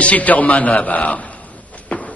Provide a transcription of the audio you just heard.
Silterman à la barre.